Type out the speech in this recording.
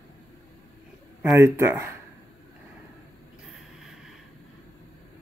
Ahí está.